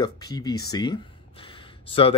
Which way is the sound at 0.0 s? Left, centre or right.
Centre.